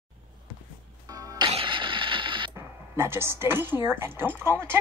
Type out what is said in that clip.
Now just stay here and don't call attention.